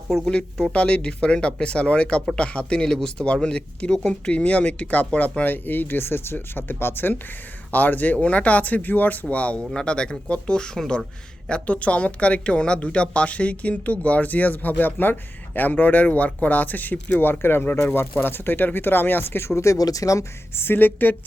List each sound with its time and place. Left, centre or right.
0.1 s speech: centre
0.7 s a man's voice: left
19.5 s speech: left
20.6 s speech: left